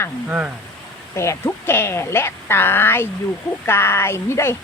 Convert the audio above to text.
แต่ทุกข์แก่และตายอยู่คู่กายมิได้